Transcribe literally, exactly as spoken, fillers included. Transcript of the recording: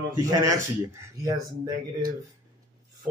He can't answer you. He has negative.